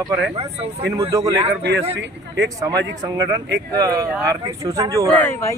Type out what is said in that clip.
पर है। इन मुद्दों को लेकर बीएसपी एक सामाजिक संगठन, एक आर्थिक शोषण जो हो रहा है।